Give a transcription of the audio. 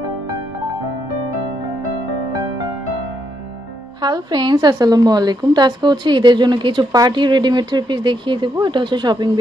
Hello friends, আসসালামু আলাইকুম। তো আজকে হচ্ছে ঈদের জন্য কিছু party readymade three piece দেখিয়ে দেবো। এটা হচ্ছে শপিং।